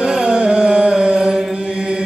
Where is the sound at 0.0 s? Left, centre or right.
Centre.